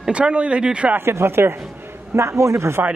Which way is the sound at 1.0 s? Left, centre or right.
Right.